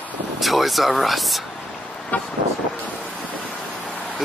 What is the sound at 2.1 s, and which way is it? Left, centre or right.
Speech, left.